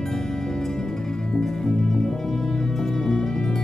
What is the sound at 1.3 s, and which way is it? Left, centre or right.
Music, centre.